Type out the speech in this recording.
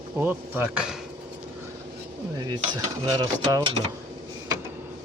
От так. Дивіться, зараз ставлю.